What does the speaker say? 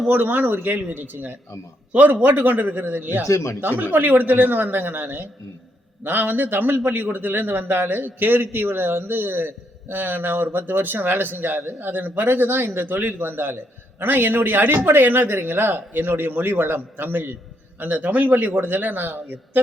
போடுமான்னு ஒரு கேள்வி இருந்துச்சுங்க. ஆமா. சோறு போட்டு கொண்டு இருக்கிறது இல்லையா? நிச்சயமா. தமிழ் பள்ளிக்கூடத்துலேருந்து வந்தேங்க நான். நான் வந்து தமிழ் பள்ளிக்கூடத்துலேருந்து வந்தாலும் கேரித்தீவில் வந்து நான் ஒரு 10 வருஷம் வேலை செஞ்சாரு. அதன் பிறகு தான் இந்த தொழிலுக்கு வந்தாள். ஆனால் என்னுடைய அடிப்படை என்ன தெரியுங்களா? என்னுடைய மொழி வளம் தமிழ். அந்த தமிழ் பள்ளிக்கூடத்தில் நான் எத்தனை